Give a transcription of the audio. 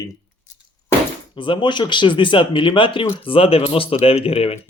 Замочок 60 мм за 99 гривень.